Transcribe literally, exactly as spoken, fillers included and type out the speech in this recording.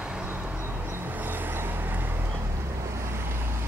(no speech)